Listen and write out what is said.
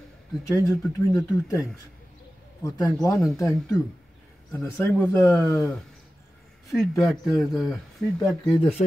To change it between the two tanks, for tank 1 and tank 2. And the same with the feedback, the feedback get the same.